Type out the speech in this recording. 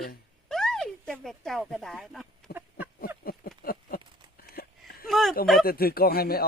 เฮ้ยจะเป็นเจ้าก็ได้เนาะ มืด ก็มัวแต่ถือกล้องให้ไม่